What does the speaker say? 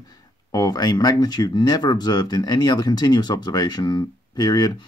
of a magnitude never observed in any other continuous observation period.